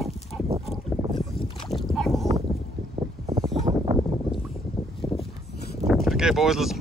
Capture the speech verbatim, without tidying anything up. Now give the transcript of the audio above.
Okay, boys, let's